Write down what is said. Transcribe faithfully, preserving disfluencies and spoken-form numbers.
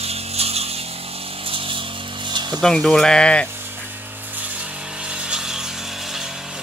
ก็ต้องดูแล